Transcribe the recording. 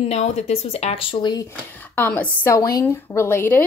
Know that this was actually sewing related.